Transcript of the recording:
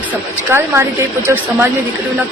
સમાજ. કાલ મારી દેવી પૂજક સમાજની દીકરીઓના.